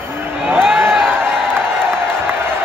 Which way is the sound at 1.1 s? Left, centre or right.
Right.